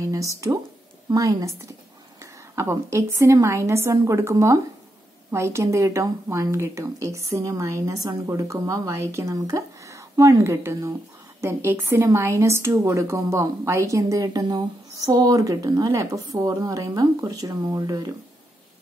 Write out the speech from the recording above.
-2, -3. അപ്പം എക്സിന് -1 കൊടുക്കുമ്പോൾ വൈക്ക് എന്ത് കിട്ടും? 1 കിട്ടും. എക്സിന് -1 കൊടുക്കുമ്പോൾ വൈക്ക് നമുക്ക് 1 കിട്ടുന്നു. Then എക്സിന് -2 കൊടുക്കുമ്പോൾ വൈക്ക് എന്ത് കിട്ടുന്നു? 4 കിട്ടുന്നു അല്ലേ? അപ്പോൾ 4 എന്ന് പറയുമ്പം കുറച്ചുകൂടെ മുകളിൽ വരും.